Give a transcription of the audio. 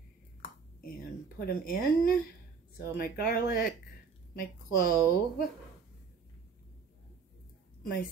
And put them in. So my garlic, my clove, my